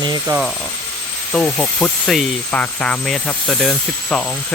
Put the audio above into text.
นี้ก็ ตู้6ฟุต4ปาก3เมตรครับ ตัวเดิน 12